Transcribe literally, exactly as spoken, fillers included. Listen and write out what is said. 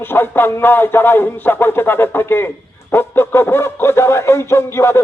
শয়তান নয় যারা হিংসা করেছে তাদের থেকে। প্রত্যক্ষ পরোক্ষ যারা এই জঙ্গিবাদের।